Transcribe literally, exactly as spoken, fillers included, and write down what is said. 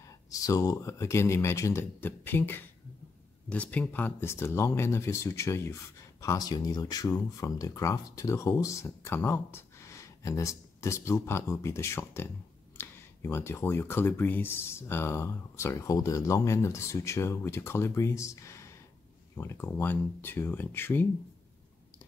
So again, imagine that the pink, this pink part is the long end of your suture. You've passed your needle through from the graft to the host and come out, and this, this blue part will be the short end. You want to hold your colibris, uh, sorry, hold the long end of the suture with your colibris. You want to go one, two, and three.